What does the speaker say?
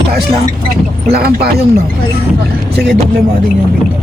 Taas lang. Wala kang payong, no? Sige, doble mo din yung pinto.